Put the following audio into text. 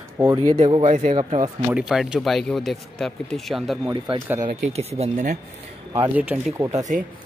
और ये देखो गाइस, एक अपने पास मॉडिफाइड जो बाइक है वो देख सकते हैं आप, कितनी शानदार मॉडिफाइड करा रखी है किसी बंदे ने RJ20 Kota से।